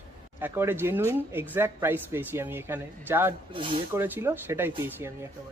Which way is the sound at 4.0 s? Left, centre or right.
Centre.